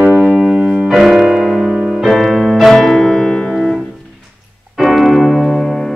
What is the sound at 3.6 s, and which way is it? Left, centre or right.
Music, centre.